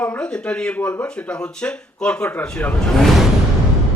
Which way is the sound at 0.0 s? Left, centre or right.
Centre.